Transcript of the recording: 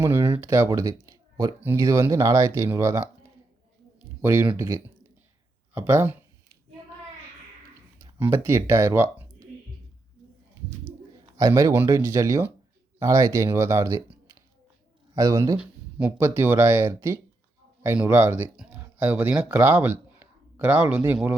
3 unit தேவைப்படுது. இது வந்து 4500 ரூவா தான் ஒரு யூனிட்டுக்கு. அப்போ 58,000 ரூவா. அது மாதிரி 1.5 இன்ச்சு ஜல்லியும் 4500 ரூவா தான் வருது. அது வந்து 31,500 ரூவா வருது. அது பார்த்திங்கன்னா கிராவல் வந்து எங்கள் ஊரில்.